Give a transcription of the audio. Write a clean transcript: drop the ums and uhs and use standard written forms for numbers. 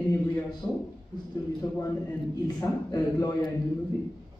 Any rehearsal with the little one and Ilsa, Gloria in the movie?